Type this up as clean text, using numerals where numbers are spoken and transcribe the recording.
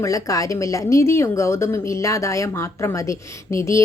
കാര്യമില്ല. നിധിയും ഗൗതമും ഇല്ലാതായാൽ മാത്രം മതി. നിധിയെ.